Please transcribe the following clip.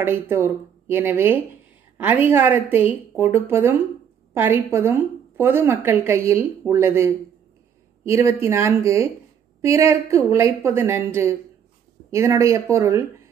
படைத்தோர். எனவே அதிகாரத்தை கொடுப்பதும் பறிப்பதும் பொதுமக்கள் கையில் உள்ளது. 24. பிறர்க்கு உழைப்பது நன்று. இதனுடைய பொருள்,